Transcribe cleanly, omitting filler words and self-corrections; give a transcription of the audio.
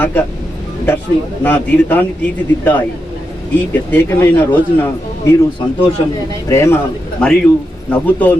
మార్గదర్శనం నా జీవితాన్ని తీర్చిదిద్దాయి. ఈ ప్రత్యేకమైన రోజున మీరు సంతోషం, ప్రేమ మరియు నవ్వుతో.